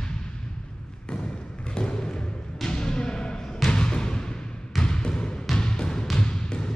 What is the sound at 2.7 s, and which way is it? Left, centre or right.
Music, left.